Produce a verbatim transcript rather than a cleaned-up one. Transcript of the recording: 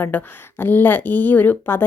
കണ്ടോ, നല്ല ഈ ഒരു പത.